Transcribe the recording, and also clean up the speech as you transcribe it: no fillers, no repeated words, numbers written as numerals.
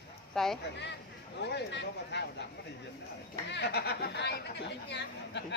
ใส่ โอ้ยเรามาเท้าดำไม่ได้เห็นนะ มันจะเป็นยัง